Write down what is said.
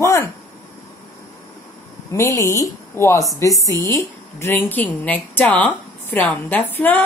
1. Millie was busy drinking nectar from the flower.